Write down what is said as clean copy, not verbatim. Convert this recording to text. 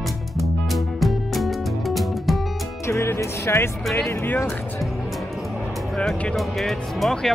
Schon wieder das scheiß blöde Licht. Ja, okay, dann geht's. Mach ich.